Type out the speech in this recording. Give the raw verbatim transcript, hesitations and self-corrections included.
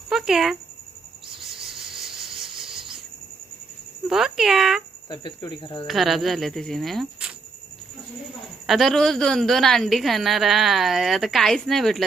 बोक्या बोक्या. तब्येत केवढी खराब झाली. खराब झाले त्याची ना. आता रोज दोन दोन अंडी खाणार. आता काहीच नाही भेटलं.